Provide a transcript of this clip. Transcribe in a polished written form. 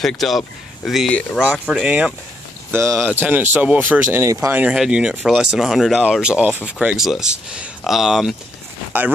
Picked up the Rockford amp, the 10-inch subwoofers, and a Pioneer head unit for less than $100 off of Craigslist. I